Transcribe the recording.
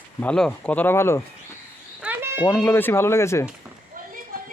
ভালো? কতটা ভালো? কোনগুলো বেশি ভালো লেগেছে?